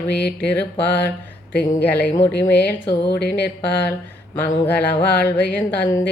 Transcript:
வீற்றிருப்பாள், திங்களை முடிமேல் சூடி நிற்பாள், மங்கள வாழ்வையும் தந்தி.